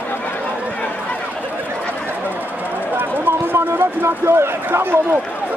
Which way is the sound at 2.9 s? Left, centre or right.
Right.